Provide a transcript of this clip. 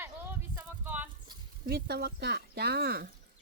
โอ้วิศวกร วิศวกะจ้า